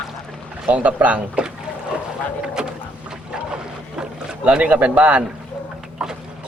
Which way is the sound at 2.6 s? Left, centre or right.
Right.